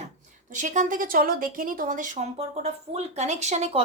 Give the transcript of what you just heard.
তো সেখান থেকে চলো দেখে নিই তোমাদের সম্পর্কটা ফুল কানেকশানে।